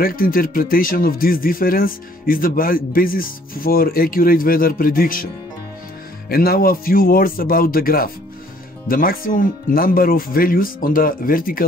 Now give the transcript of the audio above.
Correct interpretation of this difference is the basis for accurate weather prediction. And now a few words about the graph. The maximum number of values on the vertical